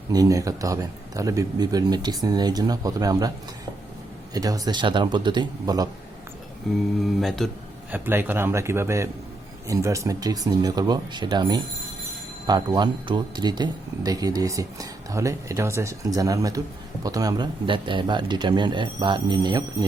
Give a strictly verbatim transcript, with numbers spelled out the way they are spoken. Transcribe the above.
নির্ণয় করতে হবে। তাহলে বি- বিপরীত ম্যাট্রিক্স নির্ণয়ের জন্য প্রথমে আমরা, এটা হচ্ছে সাধারণ পদ্ধতি, block method apply করা আমরা কিভাবে ইনভার্স ম্যাট্রিক্স নির্ণয় করব, সেটা আমি part one, two, থ্রিতে দেখিয়ে দিয়েছি। তাহলে এটা হচ্ছে জেনারেল মেথড। প্রথমে আমরা ডেট এ বা ডিটারমিনেন্ট এ বা নির্ণায়ক।